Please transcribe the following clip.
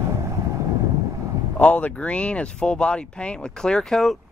All the green is full body paint with clear coat.